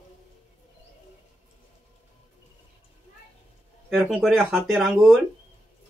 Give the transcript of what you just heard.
এরকম করে হাতের আঙ্গুল।